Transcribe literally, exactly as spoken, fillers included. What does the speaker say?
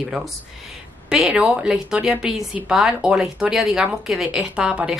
Libros. Pero la historia principal, o la historia, digamos que de esta pareja.